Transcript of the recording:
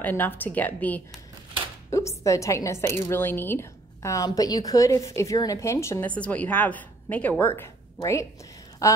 Enough to get the, oops, the tightness that you really need. But you could, if you're in a pinch and this is what you have, make it work, right?